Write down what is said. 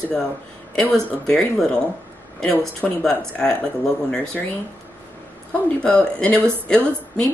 Ago. It was very little, and it was 20 bucks at like a local nursery, Home Depot, and it was maybe.